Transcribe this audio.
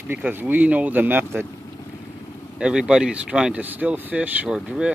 Because we know the method. Everybody's trying to still fish or drift.